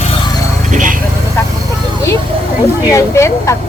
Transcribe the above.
আপনার জন্য কাকমন থেকে গিফট অবশ্যই আসবেন।